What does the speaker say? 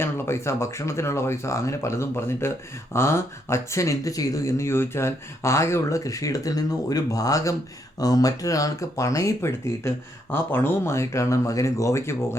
പൈസ, ഭക്ഷണത്തിനുള്ള പൈസ, അങ്ങനെ പലതും പറഞ്ഞിട്ട് ആ അച്ഛൻ എന്ത് ചെയ്തു എന്ന് ചോദിച്ചാൽ, ആകെയുള്ള കൃഷിയിടത്തിൽ നിന്ന് ഒരു ഭാഗം മറ്റൊരാൾക്ക് പണയപ്പെടുത്തിയിട്ട് ആ പണവുമായിട്ടാണ് മകന് ഗോവയ്ക്ക് പോകാൻ.